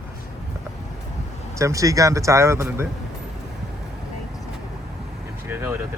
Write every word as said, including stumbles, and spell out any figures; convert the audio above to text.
ജംഷീഖാന്റെ ചായ വന്നിട്ടുണ്ട്.